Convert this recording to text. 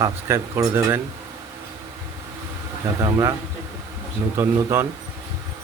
Subscribe করে দেবেন, যাতে আমরা নূতন নূতন।